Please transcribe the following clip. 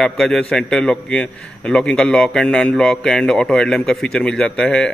आपका जो है सेंट्रल लॉकिंग का lock and unlock and auto headlamp का फीचर मिल जाता है।